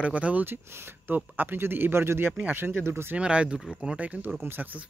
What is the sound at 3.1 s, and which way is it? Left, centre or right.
Speech, right.